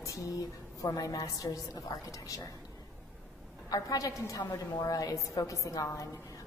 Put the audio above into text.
For my Master's of Architecture. Our project in Tomo de Moura is focusing on